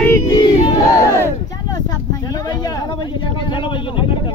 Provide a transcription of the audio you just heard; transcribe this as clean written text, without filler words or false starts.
चलो सब भैया। चलो भैया, चलो भैया, चलो भैया।